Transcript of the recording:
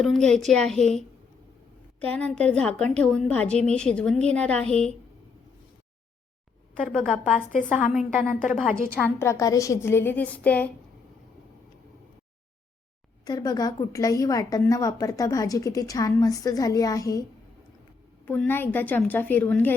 करून घ्यायची आहे. त्यानंतर झाकण ठेवून भाजी मी शिजवून घेणार आहे. तर बघा, 5 ते 6 मिनिटांनंतर भाजी छान प्रकारे शिजलेली दिसते. तर बघा, कुठलंही वाटण न वापरता भाजी किती छान मस्त झाली आहे. पुन्हा एकदा चमचा फिरवून घ्यायचा.